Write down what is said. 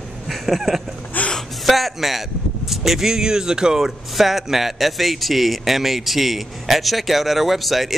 FatMat. If you use the code FATMAT, F-A-T-M-A-T, at checkout at our website,